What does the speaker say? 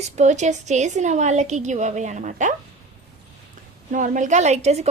Purchase చేసిన వాళ్ళకి give away అనమాట. నార్మల్గా లైక్ చేసి.